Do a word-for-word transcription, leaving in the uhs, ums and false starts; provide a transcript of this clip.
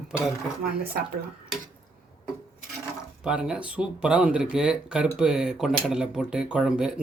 சூப்பராக இருக்குது. வாங்க சாப்பிட்லாம். பாருங்கள், சூப்பராக வந்திருக்கு. கருப்பு கொண்டக்கடலை போட்டு குழம்பு.